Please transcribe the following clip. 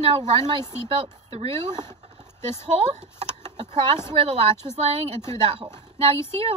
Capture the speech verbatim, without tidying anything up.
Now run my seatbelt through this hole, across where the latch was laying, and through that hole. Now you see your